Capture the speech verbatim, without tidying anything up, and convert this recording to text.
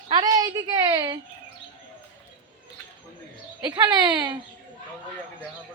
আরে এইদিকে, এখানে।